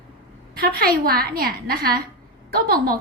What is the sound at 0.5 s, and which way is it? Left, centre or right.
A woman's voice, right.